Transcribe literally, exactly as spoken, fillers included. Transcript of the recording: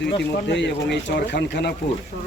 ইতিমধ্যেই এবং এই চরখানখানাপুর।